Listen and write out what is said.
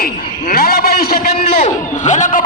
40 సెకండ్లు వెనక.